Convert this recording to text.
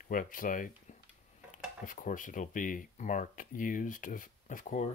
website. Of course, it'll be marked used, of course.